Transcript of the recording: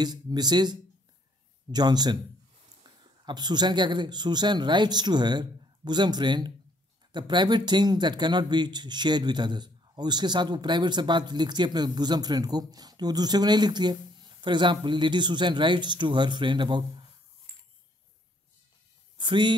Mrs Johnson. अब Susan क्या करते हैं? Susan writes to her bosom friend the private thing that cannot be shared with others. और उसके साथ वो प्राइवेट से बात लिखती है अपने बुजम फ्रेंड को, जो वो दूसरे को नहीं लिखती है। For example, Lady Susan writes to her friend about free